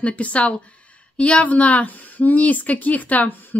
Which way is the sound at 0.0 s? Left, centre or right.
Left.